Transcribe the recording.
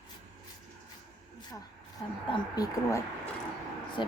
นี่ค่ะตำปลีกล้วย